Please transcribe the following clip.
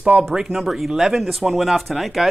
Baseball break number 11. This one went off tonight, guys.